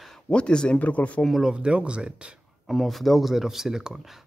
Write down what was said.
What is the empirical formula of the oxide ama of the oxide of silicon?